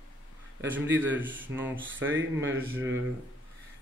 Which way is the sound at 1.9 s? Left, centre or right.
Right.